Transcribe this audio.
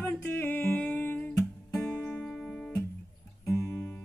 17.